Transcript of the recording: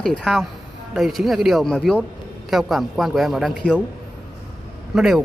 Thể thao. Đây chính là cái điều mà Vios theo cảm quan của em nó đang thiếu. Nó đều.